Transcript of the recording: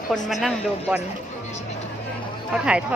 คนมานั่งดูบอล เขาถ่ายทอด